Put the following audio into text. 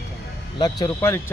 1,00,000 రూపాయలు ఇచ్చారు.